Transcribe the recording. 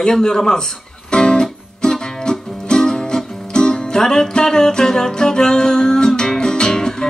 Военный романс. Та-да-та-да-та-да-та-да.